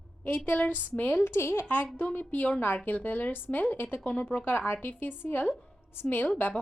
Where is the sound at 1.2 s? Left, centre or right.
Left.